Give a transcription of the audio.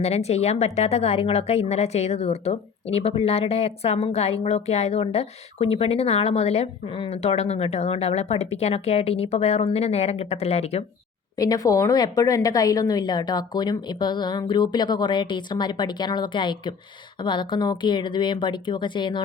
അന്നേരം ചെയ്യാൻ പറ്റാത്ത കാര്യങ്ങളൊക്കെ ഇന്നലെ ചെയ്ത് തീർത്തു. ഇനിയിപ്പോൾ പിള്ളേരുടെ എക്സാമും കാര്യങ്ങളൊക്കെ ആയതുകൊണ്ട് കുഞ്ഞിപ്പെണ്ണിന് നാളെ മുതൽ തുടങ്ങും കേട്ടോ. അതുകൊണ്ട് അവളെ പഠിപ്പിക്കാനൊക്കെ ആയിട്ട് ഇനിയിപ്പോൾ വേറൊന്നിനും നേരം കിട്ടത്തില്ലായിരിക്കും. പിന്നെ ഫോണും എപ്പോഴും എന്റെ കയ്യിലൊന്നും ഇല്ല കേട്ടോ. അക്കൂനും ഇപ്പോൾ ഗ്രൂപ്പിലൊക്കെ കുറേ ടീച്ചർമാർ പഠിക്കാനുള്ളതൊക്കെ അയക്കും. അപ്പോൾ അതൊക്കെ നോക്കി എഴുതുകയും പഠിക്കുകയൊക്കെ ചെയ്യുന്ന.